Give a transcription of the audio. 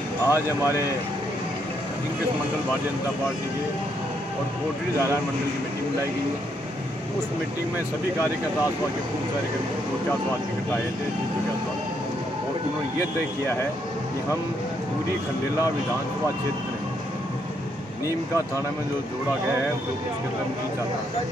आज हमारे इंग्लिश मंडल भारतीय जनता पार्टी के और कोटड़ी धारा मंडल की मीटिंग बुलाई गई है। उस मीटिंग में सभी कार्यकर्ता आसपास के खूब सारे 200-400 आदमी इकट्ठा आए थे, 300 के आसपास, और उन्होंने ये तय किया है कि हम पूरी खंडेला विधानसभा क्षेत्र नीम का थाना में जो जोड़ा गया है जो उसके अंदर नहीं चाहता।